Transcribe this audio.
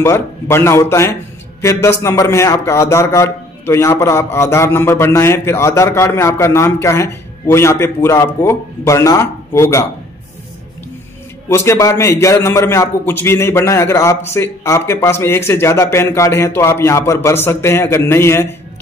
Number भरना होता है। फिर 10 नंबर में है आपका आधार कार्ड, तो यहाँ पर आप आधार नंबर भरना है। फिर आधार कार्ड में आपका नाम क्या है वो यहाँ पे पूरा आपको भरना होगा। उसके बाद में 11 नंबर में आपको कुछ भी नहीं भरना है। अगर आपके पास में एक से ज़्यादा पैन कार्ड है तो आप यहाँ पर भर सकते हैं, अगर नहीं है।